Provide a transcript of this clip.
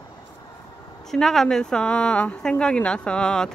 지나가면서 생각이 나서.